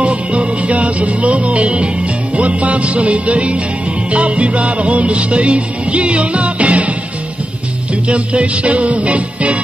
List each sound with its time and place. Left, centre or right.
0.0 s music: right
8.1 s music: right